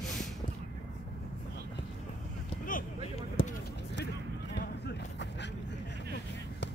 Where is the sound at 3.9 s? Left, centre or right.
Left.